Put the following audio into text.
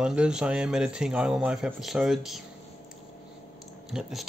Islanders. I am editing Island Life episodes at this